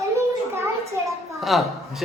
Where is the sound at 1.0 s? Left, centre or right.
Centre.